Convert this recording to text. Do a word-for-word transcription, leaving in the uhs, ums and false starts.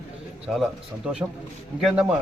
చాలా సంతోషం. ఇంకేందమ్మా?